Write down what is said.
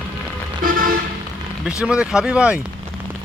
বৃষ্টির মধ্যে খাবি ভাই?